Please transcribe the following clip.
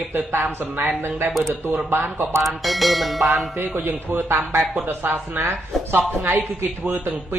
ទៅតាមសំណែននឹងដែរ បើទទួលបានក៏បានទៅ បើមិនបានទេក៏យើងធ្វើតាមបែបពុទ្ធសាសនា។ សពថ្ងៃគឺគេធ្វើទាំងពីរ។